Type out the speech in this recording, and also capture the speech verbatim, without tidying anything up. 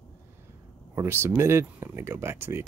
Order submitted. I'm gonna go back to the